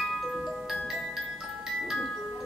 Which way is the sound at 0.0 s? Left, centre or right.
Centre.